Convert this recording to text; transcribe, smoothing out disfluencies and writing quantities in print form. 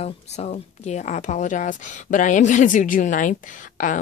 So yeah, I apologize, but I am gonna do June 9th.